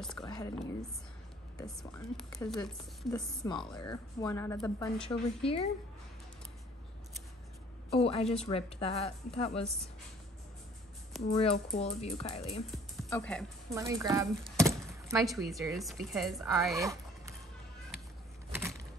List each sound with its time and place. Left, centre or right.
0.2 s speech: centre
1.6 s a woman's voice: centre
3.4 s a woman's voice: centre
5.4 s a woman's voice: centre
7.9 s a woman's voice: centre
11.3 s a woman's voice: centre
12.7 s speech: centre
13.7 s speech: centre
16.5 s a sound: centre
18.5 s a sound: centre